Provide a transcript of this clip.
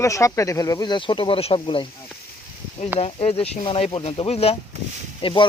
সব কেটে ফেলবে, বুঝলে? ছোট বড় সবগুলাই, বুঝলে? এই যে সীমানা এই পর্যন্ত, বুঝলে? এই বড়।